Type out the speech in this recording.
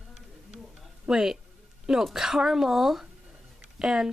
Wait, no, caramel and